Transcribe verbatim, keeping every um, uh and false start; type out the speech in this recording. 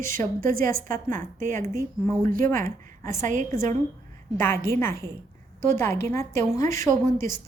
शब्द जे असतात ना, ते अगदी मौल्यवान असा एक जणू दागिना आहे. तो दागिना तेव्हाच शोभून दिसतो.